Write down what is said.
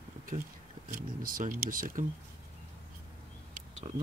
Okay, and then the same with the second. Tighten.